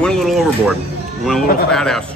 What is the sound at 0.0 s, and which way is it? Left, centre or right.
Music, centre.